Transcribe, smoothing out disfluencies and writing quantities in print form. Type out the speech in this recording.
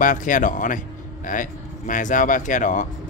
Ba khe đỏ này. Đấy, mài dao ba khe đỏ.